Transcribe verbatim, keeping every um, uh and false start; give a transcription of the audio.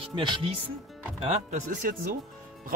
Nicht mehr schließen. Ja, das ist jetzt so.